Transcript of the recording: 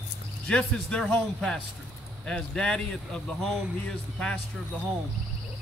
Jeff is their home pastor. As daddy of the home, he is the pastor of the home.